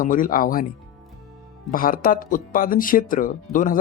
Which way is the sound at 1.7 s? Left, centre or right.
Left.